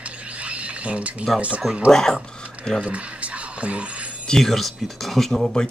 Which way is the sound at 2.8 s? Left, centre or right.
Right.